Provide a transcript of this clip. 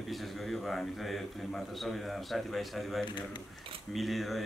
विशेष गरी अब हामी त यो फिल्ममा त सबैजना साथीभाइ मेरो मिलेर।